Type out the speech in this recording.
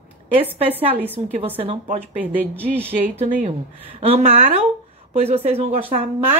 Especialíssimo que você não pode perder de jeito nenhum. Amaram? Pois vocês vão gostar mais.